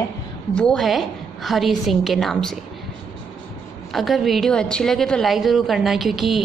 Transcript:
वो है हरि सिंह के नाम से। अगर वीडियो अच्छी लगे तो लाइक ज़रूर करना, क्योंकि।